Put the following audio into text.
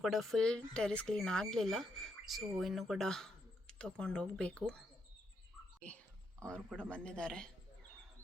ಕೂಡ full terrace clean ಆಗಲಿಲ್ಲ. So ಇನ್ನು ಕೂಡ ತೊಗೊಂಡು ಹೋಗಬೇಕು. ಅವರು ಕೂಡ ಬಂದಿದ್ದಾರೆ.